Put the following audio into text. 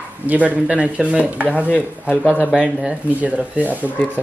ये badminton actual में यहाँ से हल्का सा बैंड है नीचे तरफ से, आप लोग देख सकते।